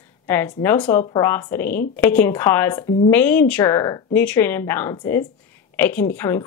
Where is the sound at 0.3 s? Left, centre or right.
Centre.